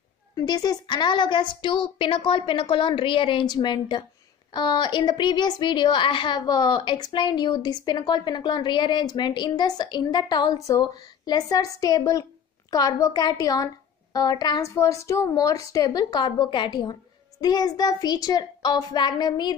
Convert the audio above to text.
This is analogous to Pinacol-Pinacolone rearrangement. In the previous video, I have explained you this Pinacol-Pinacolone rearrangement. In that also, lesser stable carbocation transfers to more stable carbocation. This is the feature of Wagner-Meerwein.